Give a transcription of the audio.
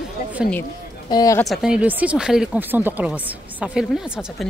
فنين. غتعطيني le site ونخلي لكم في صندوق الوصف. صافي البنات غتعطيني.